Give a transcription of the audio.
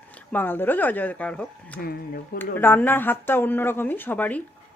বাঙালদেরও জয় জয়কার হোক। রান্নার হাতটা অন্যরকমই সবারই।